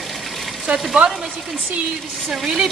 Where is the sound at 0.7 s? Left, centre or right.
Right.